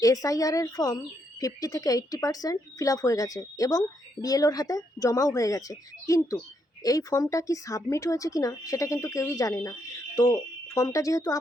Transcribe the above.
SIR এর form 50 থেকে 80% fill up হয়ে গেছে এবং বিএলওর হাতে জমাও হয়ে গেছে, কিন্তু এই ফর্মটা কি সাবমিট হয়েছে কি না সেটা কিন্তু কেউই জানে না। তো ফর্মটা যেহেতু